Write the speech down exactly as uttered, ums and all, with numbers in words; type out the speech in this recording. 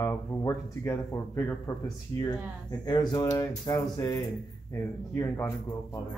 Uh, we're working together for a bigger purpose here Yes. in Arizona, in San Jose, and, and here in Garden Grove, Father.